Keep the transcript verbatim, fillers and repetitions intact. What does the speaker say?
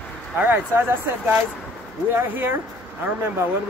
All right, so as I said, guys, we are here. And remember, when